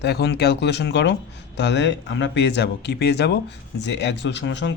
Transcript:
তো এখন ক্যালকুলেশন করো, তাহলে আমরা পেয়ে যাব, কি পেয়ে যাব যে 1 জুল সমান সমান।